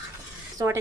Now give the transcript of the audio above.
Sort.